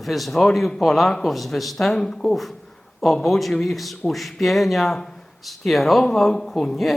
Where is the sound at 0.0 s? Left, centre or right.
Centre.